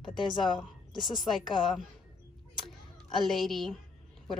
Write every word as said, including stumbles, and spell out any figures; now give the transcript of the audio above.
But there's a, this is like a, a lady with